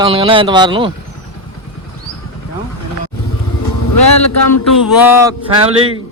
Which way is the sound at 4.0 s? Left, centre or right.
Left.